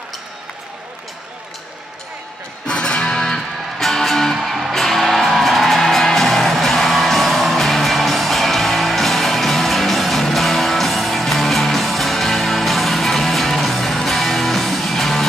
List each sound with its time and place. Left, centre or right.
2.6 s music: left
3.3 s music: centre
4.4 s music: centre
4.7 s music: centre